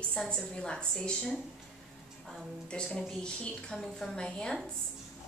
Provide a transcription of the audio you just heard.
Sense of relaxation. There's going to be heat coming from my hands.